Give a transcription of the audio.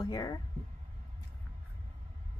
Here.